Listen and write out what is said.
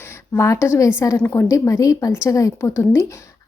Water వేశారనుకోండి మరీ పల్చగా అయిపోతుంది.